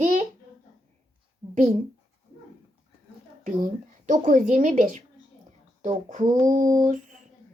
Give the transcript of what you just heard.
Bin 921 9.